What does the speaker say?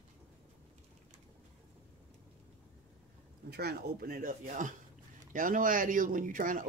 I'm trying to open it up, y'all. Y'all know how it is when you're trying to